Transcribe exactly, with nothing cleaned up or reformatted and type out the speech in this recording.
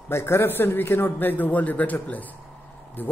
By corruption, we cannot make the world a better place.